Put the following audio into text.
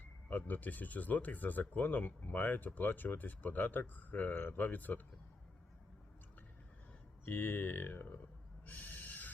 1000 злотих за законом мають оплачуватись податок 2%. І